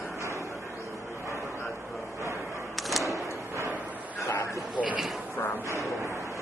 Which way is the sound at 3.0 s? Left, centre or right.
Right.